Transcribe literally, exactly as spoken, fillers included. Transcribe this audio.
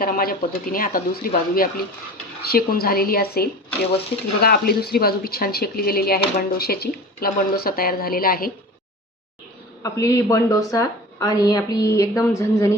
करा माझ्या पद्धतीने. आता दुसरी बाजू बी आपली शेकून झालेली असेल व्यवस्थित. ही बघा, आपली दुसरी बाजू बी छान शेकली गेलेली आहे बंडोशाची. आपला बंडोसा तयार झालेला आहे. आपली बंडोसा आणि आपली एकदम झणझणीत.